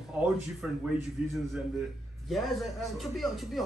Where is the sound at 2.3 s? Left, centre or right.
Centre.